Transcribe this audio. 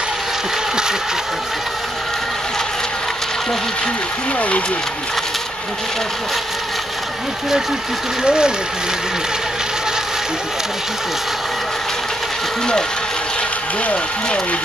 Сейчас вот финал идет здесь. Ну, всероссийские соревнования, этих парашютов. Финал. Да, финал идет.